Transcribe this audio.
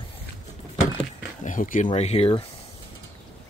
They hook in right here.